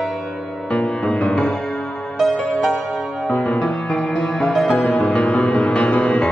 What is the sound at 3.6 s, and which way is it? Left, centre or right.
Music, centre.